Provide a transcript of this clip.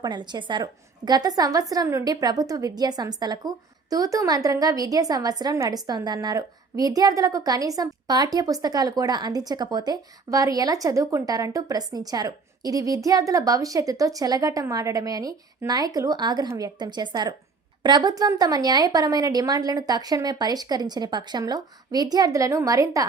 ఆరోపణలు చేశారు. గత సంవత్సరం నుండి ప్రభుత్వ విద్యా సంస్థలకు తూతూ మంత్రంగా విద్యా సంవత్సరం నడుస్తోందన్నారు. విద్యార్థులకు కనీసం పాఠ్య పుస్తకాలు కూడా అందించకపోతే వారు ఎలా చదువుకుంటారంటూ ప్రశ్నించారు. ఇది విద్యార్థుల భవిష్యత్తుతో చెలగాటమాడడమే అని నాయకులు ఆగ్రహం వ్యక్తం చేశారు. ప్రభుత్వం తమ న్యాయపరమైన డిమాండ్లను తక్షణమే పరిష్కరించని పక్షంలో విద్యార్థులను మరింత